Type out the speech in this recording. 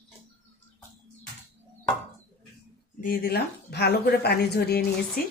দিয়ে দিলাম। ভালো করে পানি ঝরিয়ে নিয়েছি।